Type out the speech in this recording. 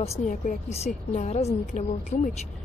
Vlastně jako jakýsi nárazník nebo tlumič.